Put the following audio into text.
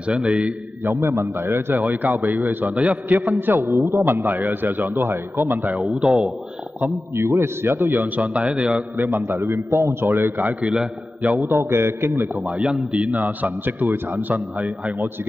醒你有咩問題咧，即係可以交俾佢上帝。一結咗婚之後好多問題嘅，事實上都係嗰個問題好多。咁如果你時日都讓上帝喺你嘅問題裏邊幫助你去解決咧，有好多嘅經歷同埋恩典啊、神蹟都會產生。係我自己。